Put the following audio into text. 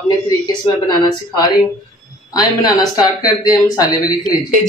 अपने तरीके से मैं बनाना सिखा रही हूँ। आए बनाना स्टार्ट करते हैं मसाले वाली कलेजी।